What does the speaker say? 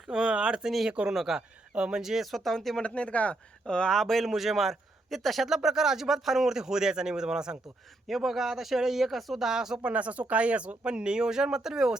अडचणी हे करू नका. म्हणजे स्वतःहून ते म्हणत नाहीत का, आ बैल मुझे मार, ते तशातला प्रकार अजिबात फार्मवरती होऊ द्यायचा नाही, मी तुम्हाला सांगतो. हे बघा, आता शेळ्या एक असो, 10 असो, 50 असो, काही असो, पण नियोजन मात्र व्यवस्थित.